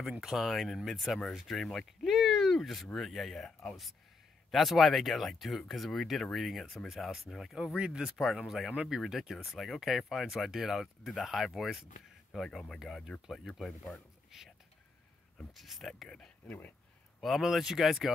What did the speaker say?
Kevin Kline in Midsummer's Dream, like, just really, yeah. That's why they get like, dude, because we did a reading at somebody's house and they're like, oh, read this part. And I was like, I'm going to be ridiculous. Like, okay, fine. So I did. I did the high voice. And they're like, oh my God, you're playing the part. I was like, shit, I'm just that good. Anyway, well, I'm going to let you guys go.